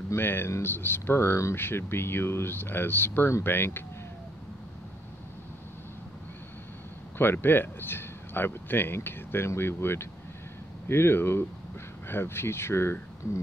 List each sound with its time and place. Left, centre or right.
0.1 s speech: left
7.2 s speech: left